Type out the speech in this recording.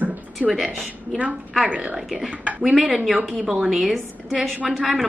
to a dish, you know? I really like it. We made a gnocchi bolognese dish one time and I'm